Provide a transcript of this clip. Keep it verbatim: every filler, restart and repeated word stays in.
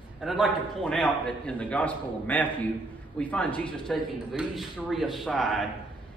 And I'd like to point out that in the Gospel of Matthew, we find Jesus taking these three aside.